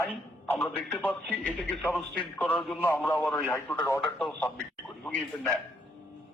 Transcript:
আমরা দেখতে পাচ্ছি। এটাকে সাবস্টিটিউট করার জন্য আমরা আবার ওই হাইকোর্টের অর্ডারটাও সাবমিট করি, উনি এটা নেন।